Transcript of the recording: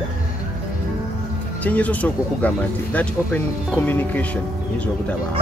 Kyenyinza osooka okugamba nti that open communication eyinza obutabaawo.